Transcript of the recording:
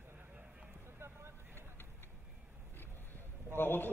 On va retrouver.